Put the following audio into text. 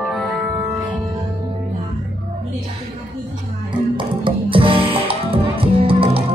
ມື້ນີ້ກໍເປັນຄ່ຳຄືນສຸດທ້າຍ.